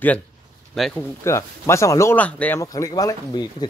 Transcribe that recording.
Tiền. Đấy, không, tức là bán xong là lỗ loa. Đây em khẳng định các bác đấy, vì cái.